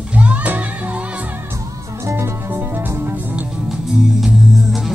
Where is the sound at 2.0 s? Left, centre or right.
Right.